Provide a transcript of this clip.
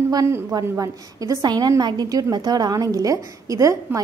1 1 1. ഇത് sign and magnitude method ആണെങ്കിൽ ഇത്.